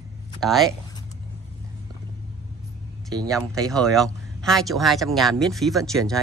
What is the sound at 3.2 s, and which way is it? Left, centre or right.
Speech, centre.